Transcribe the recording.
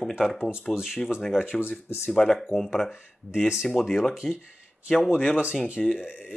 Comentário pontos positivos, negativos e se vale a compra desse modelo aqui, que é um modelo assim que